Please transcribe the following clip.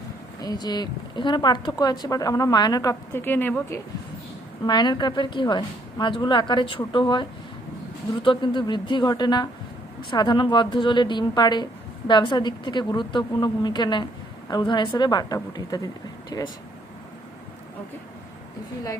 এই যে এখানে পার্থক্য আছে, বাট আমরা মাইনর কার্প থেকে নেব কি, মাইনর কার্পের কি হয়, মাছগুলো আকারে ছোট হয়, দ্রুত কিন্তু বৃদ্ধি ঘটে না, সাধারণ বদ্ধ জলে ডিম পাড়ে, ব্যবসার দিক থেকে গুরুত্বপূর্ণ ভূমিকা নেয়, আর উদাহরণ হিসেবে বাটা পুঁটি ইত্যাদি দেবে, ঠিক আছে? Okay, if you like.